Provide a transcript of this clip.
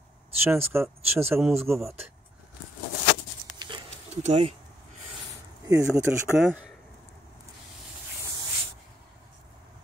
Trzęsak mózgowaty. Tutaj jest go troszkę.